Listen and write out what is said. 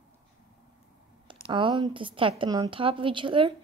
I'll just tack them on top of each other.